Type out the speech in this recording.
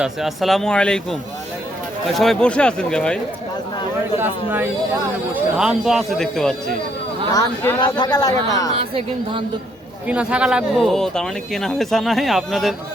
আছে। আসসালামু আলাইকুম ভাই, সবাই বসে আছেন কে ভাই? ধান তো আছে দেখতে পাচ্ছি। ধান কেনা থাকা লাগে না। আছে, কিন্তু ধান তো কিনা থাকা লাগবো। ও, তার মানে কেনা বেচা নাই আপনাদের।